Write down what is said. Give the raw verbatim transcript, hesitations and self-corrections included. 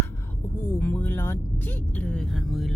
โอ้โหมือร้อนจิเลยค่ะ มือ